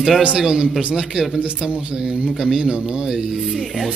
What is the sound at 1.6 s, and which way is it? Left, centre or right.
Speech, right.